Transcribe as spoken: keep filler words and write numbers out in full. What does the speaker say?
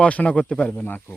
পড়াশোনা করতে পারবে না।